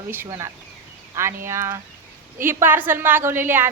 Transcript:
विश्वनाथ. आणि ही पार्सल मागवलेली आहे.